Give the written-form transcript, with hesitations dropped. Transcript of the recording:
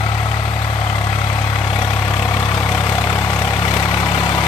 (no speech)